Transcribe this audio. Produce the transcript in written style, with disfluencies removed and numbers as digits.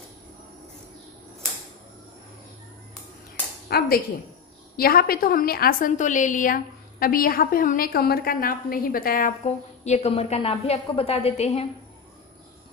अब देखिए यहाँ पे तो हमने आसन तो ले लिया, अभी यहाँ पे हमने कमर का नाप नहीं बताया आपको, ये कमर का नाप भी आपको बता देते हैं।